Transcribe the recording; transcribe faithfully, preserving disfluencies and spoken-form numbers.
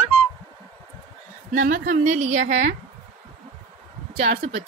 नमक हमने लिया है चार सौ पचास।